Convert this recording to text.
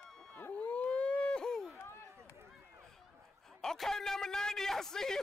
Ooh. Okay, number 90, I see you.